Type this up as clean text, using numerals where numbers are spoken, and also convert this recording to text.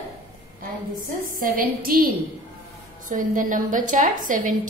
And this is 17. So in the number chart, 17.